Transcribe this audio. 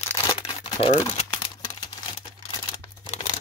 card.